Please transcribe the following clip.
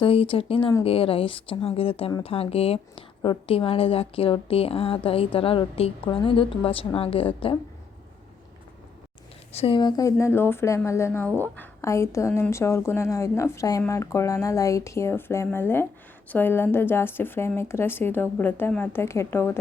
So ಈ ಚಟ್ನಿ ನಮಗೆ rice ಚೆನ್ನಾಗಿರುತ್ತೆ, ಮತ್ತು ಹಾಗೆ ರೊಟ್ಟಿ ಮಾಡಿದ ಅಕ್ಕಿ ರೊಟ್ಟಿ ಈ ಥರ ರೊಟ್ಟಿ ಕೂಡ ಇದು ತುಂಬ ಚೆನ್ನಾಗಿರುತ್ತೆ. ಸೊ ಇವಾಗ ಇದನ್ನ ಲೋ ಫ್ಲೇಮಲ್ಲೇ ನಾವು 5 ನಿಮಿಷವರೆಗೂ ನಾವು ಇದನ್ನ ಫ್ರೈ ಮಾಡ್ಕೊಳ್ಳೋಣ ಲೈಟ್ ಫ್ಲೇಮಲ್ಲೇ. ಸೊ ಇಲ್ಲಾಂದರೆ ಜಾಸ್ತಿ ಫ್ಲೇಮ್ ಇಕ್ಕರೆ ಸೀದೋಗ್ಬಿಡುತ್ತೆ ಮತ್ತು ಕೆಟ್ಟೋಗುತ್ತೆ.